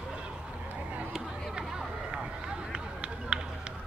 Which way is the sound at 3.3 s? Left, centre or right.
Centre.